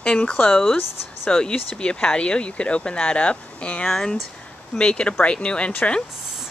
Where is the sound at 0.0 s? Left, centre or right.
Centre.